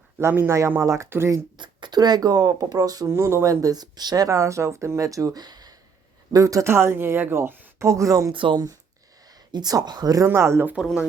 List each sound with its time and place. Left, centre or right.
0.2 s speech: right
1.5 s speech: right
3.1 s speech: right
6.3 s speech: right
7.9 s speech: right
8.3 s speech: right
9.2 s speech: right
10.2 s speech: right